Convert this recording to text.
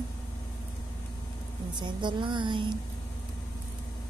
Inside the line.